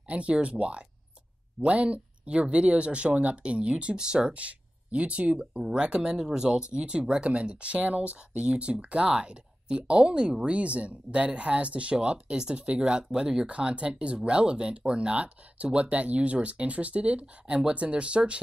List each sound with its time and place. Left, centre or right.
0.1 s speech: right